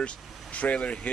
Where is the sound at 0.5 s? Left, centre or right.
Left.